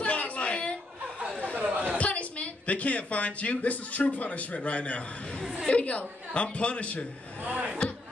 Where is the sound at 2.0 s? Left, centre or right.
Left.